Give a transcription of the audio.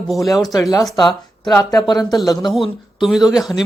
बोहल्यावर चढला असता तर आतापर्यंत लग्न होऊन तुम्ही दोघे.